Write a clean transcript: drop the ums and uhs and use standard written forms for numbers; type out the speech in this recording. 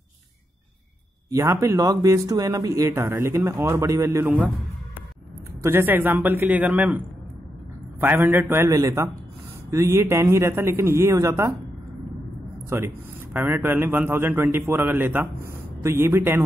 यहाँ पे log base to n अभी 8 आ रहा है, लेकिन मैं और बड़ी वैल्यू लूंगा। तो जैसे एग्जांपल के लिए अगर मैं 512 ले लेता तो ये 10 ही रहता, लेकिन ये हो जाता, सॉरी 512 नहीं 1024 अगर लेता तो ये भी 10।